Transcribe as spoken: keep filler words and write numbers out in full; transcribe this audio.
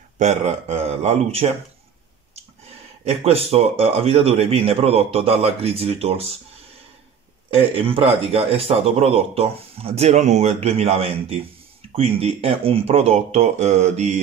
Per eh, la luce. E questo eh, avvitatore viene prodotto dalla Grizzly Tools e in pratica è stato prodotto zero nove duemilaventi, quindi è un prodotto eh, di